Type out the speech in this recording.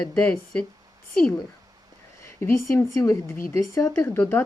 10 цілих. 8,2 додати.